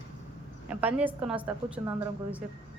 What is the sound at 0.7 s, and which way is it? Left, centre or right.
A woman's voice, centre.